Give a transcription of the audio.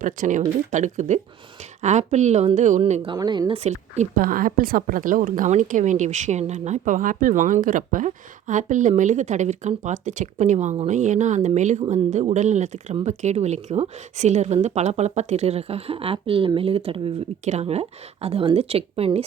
பிரச்சனையை வந்து தடுக்குது. ஆப்பிளில் வந்து ஒன்று கவனம் என்ன இப்போ ஆப்பிள் சாப்பிட்றதுல ஒரு கவனிக்க வேண்டிய விஷயம் என்னென்னா, இப்போ ஆப்பிள் வாங்குறப்ப ஆப்பிளில் மெழுகு தடவிருக்கான்னு பார்த்து செக் பண்ணி வாங்கணும். ஏன்னா அந்த மெழுகு வந்து உடல் நலத்துக்கு ரொம்ப கேடு விளைக்கும். சிலர் வந்து பளபளப்பாக தெரிகிறதுக்காக ஆப்பிளில் மெழுகு தடவி விற்கிறாங்க. அதை வந்து செக் பண்ணி.